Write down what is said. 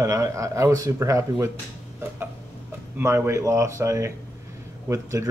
And I was super happy with my weight loss. With the